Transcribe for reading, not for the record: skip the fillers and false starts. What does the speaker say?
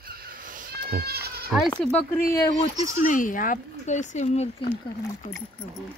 ऐसी बकरी ये होतीच नहीं, आप कैसे मिल्किंग करने को दिखा?